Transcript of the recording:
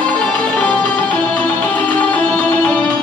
(no speech)